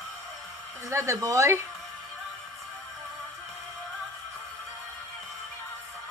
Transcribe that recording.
Is that the boy?